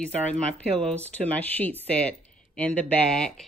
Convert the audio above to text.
These are my pillows to my sheet set in the back.